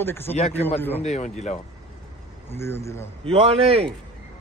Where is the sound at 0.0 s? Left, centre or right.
Centre.